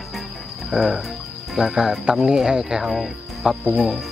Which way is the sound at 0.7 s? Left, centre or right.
Centre.